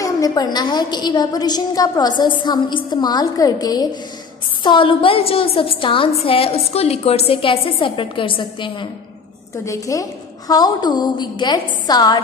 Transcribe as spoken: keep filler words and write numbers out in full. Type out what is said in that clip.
हमने पढ़ना है कि इवेपोरेशन का प्रोसेस हम इस्तेमाल करके सॉल्युबल जो सब्सटेंस है उसको लिक्विड से कैसे सेपरेट कर सकते हैं। तो देखें, how do we get salt.